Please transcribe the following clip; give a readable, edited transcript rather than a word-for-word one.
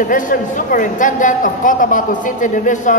Division Superintendent of Cotabato City Division.